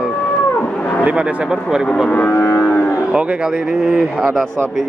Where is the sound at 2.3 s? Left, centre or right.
Left.